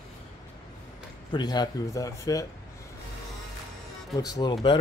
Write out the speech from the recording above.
Pretty happy with that fit. Looks a little better.